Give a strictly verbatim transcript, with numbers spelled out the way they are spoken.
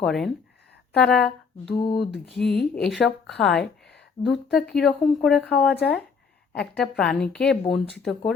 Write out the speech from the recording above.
করেন, তারা দুধ, ঘি এসব খায়। দুধটা কীরকম করে খাওয়া যায়? একটা প্রাণীকে বঞ্চিত করে।